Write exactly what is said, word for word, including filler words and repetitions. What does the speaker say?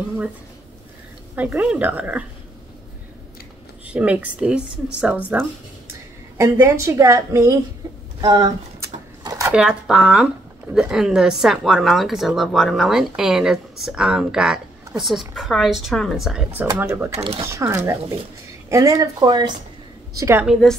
With my granddaughter. She makes these and sells them. And then she got me a bath bomb in the scent watermelon, because I love watermelon, and it's um, got a surprise charm inside. So I wonder what kind of charm that will be. And then, of course, she got me this.